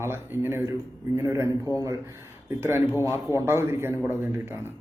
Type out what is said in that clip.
നാളെ ഇങ്ങനെ ഒരു അനുഭവങ്ങൾ, ഇത്ര അനുഭവം ആർക്കും ഉണ്ടാകാതിരിക്കാനും കൂടെ വേണ്ടിയിട്ടാണ്.